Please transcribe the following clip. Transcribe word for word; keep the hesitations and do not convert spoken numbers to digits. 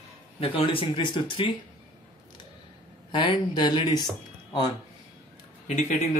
The count is increased to three and the L E D is on, indicating that.